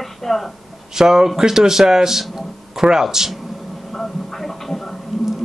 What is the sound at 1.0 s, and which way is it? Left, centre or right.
Speech, centre.